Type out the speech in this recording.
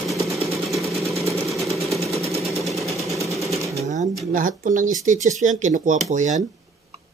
Yan. Lahat po ng stitches yan, kinukuha po yan.